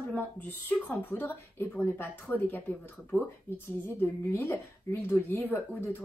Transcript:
Simplement du sucre en poudre et pour ne pas trop décaper votre peau, utilisez de l'huile, l'huile d'olive ou de